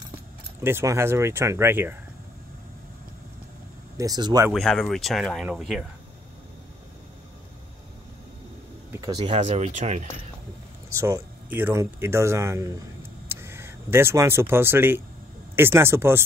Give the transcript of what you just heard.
This one has a return right here. This is why we have a return line over here, because it has a return. So you don't, it doesn't, this one supposedly, it's not supposed.